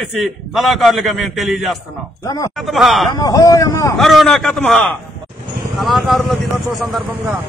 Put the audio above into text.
కళాకారులుగా మేము తెలియజేస్తున్నాం. కరోనా కథమహ. కళాకారుల దినోత్సవ సందర్భంగా.